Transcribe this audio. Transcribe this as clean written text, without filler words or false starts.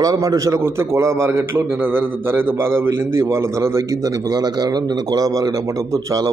Kolar market విషయానికి వస్తే కోలార్ మార్కెట్లో నిన్న ధర అయితే బాగా వెళ్ళింది. ఇవాళ ధర తగ్గిందని ప్రధాన కారణం నిన్న కోలార్ మార్కెట్ అమ్మడంతో చాలా.